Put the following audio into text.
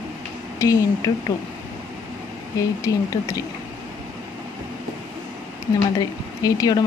80 into 2, 80 into 3, இந்த மாதிரி 80யோட.